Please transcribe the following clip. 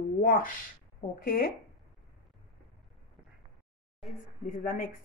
Wash, okay? This is the next.